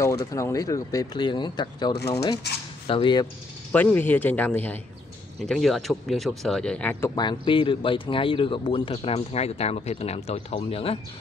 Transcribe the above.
ចូលទៅក្នុងនេះឬក៏ពេលភ្លៀងទឹកចូលទៅក្នុងនេះតែវាពេញវាហៀចេញតាមនេះហើយអញ្ចឹងយើងអត់ឈប់យើងឈប់ស្រោចហើយអាចទុកបាន2ឬ3ថ្ងៃឬក៏4ទៅ5ថ្ងៃទៅតាមប្រភេទដំណាំតូចធំអញ្ចឹងណា។